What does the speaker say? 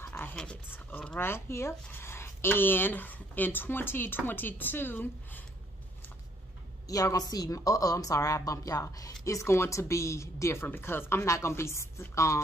I have it right here. And in 2022, y'all gonna see, uh-oh, I'm sorry, I bumped y'all. It's going to be different because I'm not gonna be